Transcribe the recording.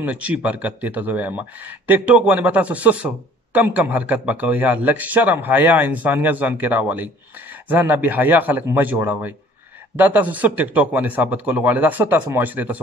نه چیپ حرکت دی ته زه وایم. ټیک ټاک باندې به تاسو څه کم کم حرکت به کوئ یار، لږ شرم حیا انسانیت ځان کې راولئ، ځان نه بې حیا خلک مه جوړوئ. دا تاسو څه ټیک ټاک باندې ثابت کول غواړئ؟ دا څه تاسو معاشرې ته؟